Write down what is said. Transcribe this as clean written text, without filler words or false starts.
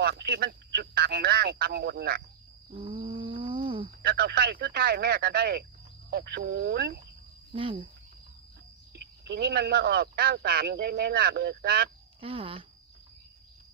อกที่มันจุดต่ำล่างต่ำบนน่ะ แล้วก็ไฟสุดท้ายแม่ก็ได้ 60 นั่น ทีนี้มันมาออก 93 ใช่ไหมล่ะ เบิกทรัพย์ ค่ะ